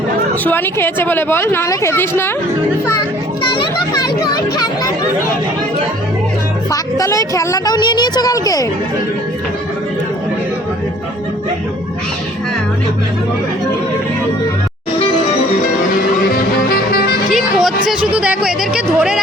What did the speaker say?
সুয়ানি খেয়েছে বলে বল, নাহলে খেতিস না। ফাঁকতালে ওই খেলনাটাও নিয়ে নিয়েছো কালকে। কি করছে শুধু দেখো, এদেরকে ধরে।